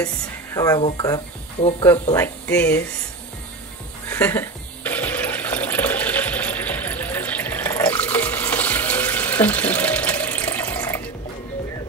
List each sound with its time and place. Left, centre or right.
0.6 s speech: centre
1.6 s speech: left
2.1 s speech: centre
4.1 s water: centre